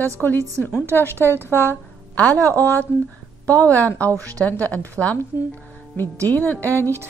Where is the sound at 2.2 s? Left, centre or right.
Right.